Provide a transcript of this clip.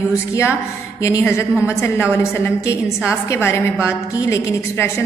Use किया, यानी हज़रत मोहम्मद सल्लल्लाहु अलैहि वसल्लम के इंसाफ के बारे में बात की, लेकिन एक्सप्रेशन।